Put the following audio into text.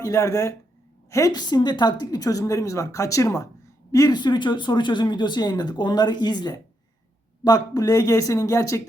İleride. Hepsinde taktikli çözümlerimiz var. Kaçırma. Bir sürü soru çözüm videosu yayınladık. Onları izle. Bak bu LGS'nin gerçekten